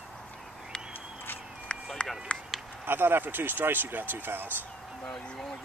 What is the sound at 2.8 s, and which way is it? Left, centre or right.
Speech, right.